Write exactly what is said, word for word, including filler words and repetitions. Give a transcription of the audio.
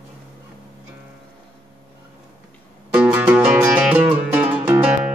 (no speech)